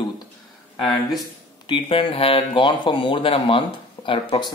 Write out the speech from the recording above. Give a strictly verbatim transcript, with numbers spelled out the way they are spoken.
Tooth. And this treatment had gone for more than a month, approximately.